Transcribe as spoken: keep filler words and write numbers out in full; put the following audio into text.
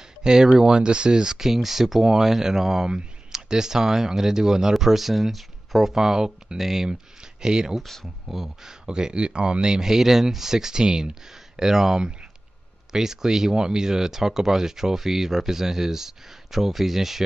Hey everyone, this is King Super One, and um, this time I'm gonna do another person's profile named Hayden. Oops, whoa, okay, um, named Hayden sixteen, and um, basically he wanted me to talk about his trophies, represent his trophies and shit.